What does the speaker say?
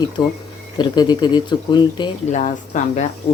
पितो तर कधी कधी चुकून ते ग्लास तांब्या.